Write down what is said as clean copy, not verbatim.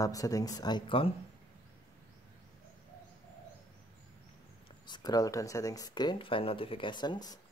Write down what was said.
Tap settings icon. Scroll down settings screen, find notifications.